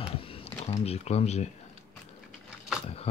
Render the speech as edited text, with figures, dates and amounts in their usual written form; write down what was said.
Clumsy, clumsy.